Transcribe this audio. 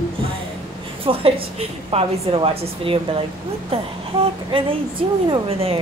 Watch. Bobby's gonna watch this video and be like, what the heck are they doing over there?